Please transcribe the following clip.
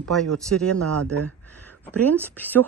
Поет серенады. В принципе, все.